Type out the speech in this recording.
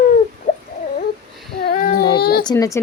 ఇట్లా చిన్న చిన్న.